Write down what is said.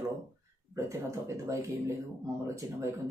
ఇప్పుడైతే నాతో పెద్ద బైక్ ఏం లేదు, మామూలుగా చిన్న బైక్ ఉంది.